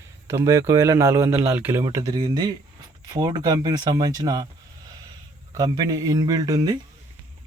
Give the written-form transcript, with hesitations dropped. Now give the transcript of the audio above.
91,404 kilometre తిరిగింది. Ford కంపెనీకి సంబంధించిన కంపెనీ ఇన్బిల్ట్ ఉంది.